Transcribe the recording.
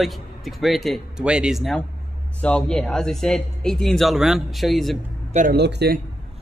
Like to compare to the way it is now. So yeah, as I said, 18s all around. I'll show you a better look there.